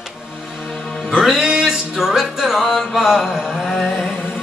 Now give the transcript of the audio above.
Breeze drifting on by.